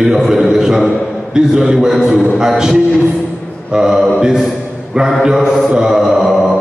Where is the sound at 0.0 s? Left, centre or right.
Centre.